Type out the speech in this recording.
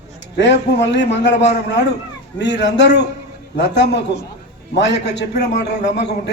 రేపు మళ్ళీ మంగళవారం నాడు మీరందరూ లతమ్మకు మా యొక్క చెప్పిన మాటలు నమ్మకం ఉంటే.